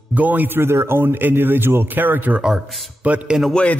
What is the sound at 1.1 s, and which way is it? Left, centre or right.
Speech, right.